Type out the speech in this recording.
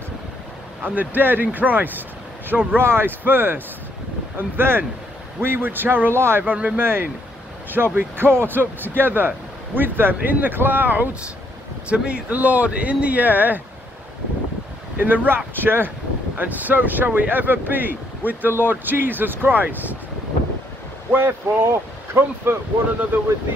And the dead in Christ shall rise first, and then we which are alive and remain shall be caught up together with them in the clouds to meet the Lord in the air, in the rapture, and so shall we ever be with the Lord Jesus Christ. Wherefore, comfort one another with these.